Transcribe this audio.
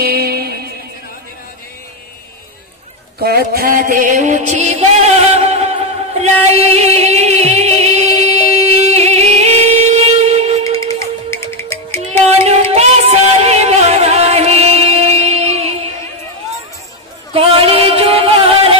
କଥା ଦେଉଛି ଗୋ ରାଇ, ମନୁ ପାସରିବ ନାହିଁ କଳି ଯୁଗରେ।